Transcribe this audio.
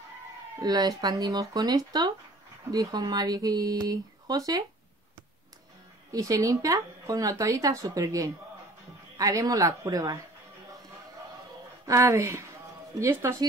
Lo expandimos con esto, dijo Mari José, y se limpia con una toallita súper bien. Haremos la prueba. A ver, y esto ha sido.